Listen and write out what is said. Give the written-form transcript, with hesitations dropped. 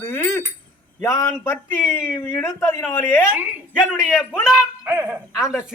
யான் பற்றி இழுத்ததினாலே என்னுடைய குணம் அந்த.